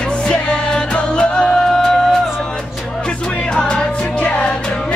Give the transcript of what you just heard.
Stand alone, 'cause we are together.